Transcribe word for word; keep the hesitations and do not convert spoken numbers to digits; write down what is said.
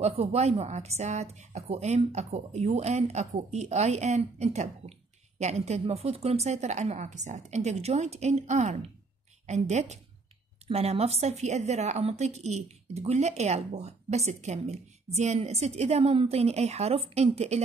واكو هواي معاكسات، اكو M، اكو U N، اكو E I N. انتبهوا، يعني انت المفروض تكون مسيطر على المعاكسات. عندك joint in arm، عندك معناه مفصل في الذراع، ومنطيك E، تقول له elbow بس تكمل. زين ست، إذا ما منطيني اي حرف انت.